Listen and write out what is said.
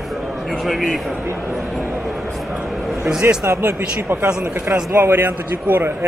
Нержавейка. Здесь на одной печи показаны как раз два варианта декора.